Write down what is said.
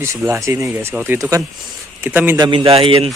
Di sebelah sini guys. Waktu itu kan kita mindah-mindahin.